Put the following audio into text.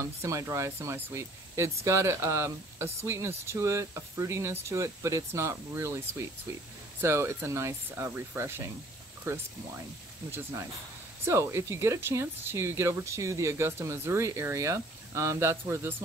Semi-dry, semi-sweet. It's got a sweetness to it, a fruitiness to it, but it's not really sweet, sweet. So it's a nice, refreshing, crisp wine, which is nice. So if you get a chance to get over to the Augusta, Missouri area, that's where this